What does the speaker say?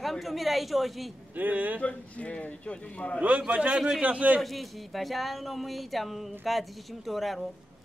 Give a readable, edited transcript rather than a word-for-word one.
Akamutumira ichochi. Ndobva chanoita sei? Ichochi chibva chanomuita mukadzi chichimutora ro.